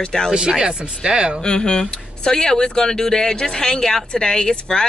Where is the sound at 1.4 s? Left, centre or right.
Left.